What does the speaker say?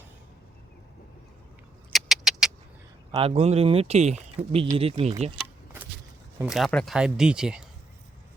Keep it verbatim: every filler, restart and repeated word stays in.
આ ગુંદરી મીઠી બીજી રીતની છે, કેમ કે આપણે ખાધી છે.